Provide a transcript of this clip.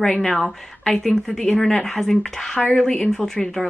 Right now, I think that the internet has entirely infiltrated our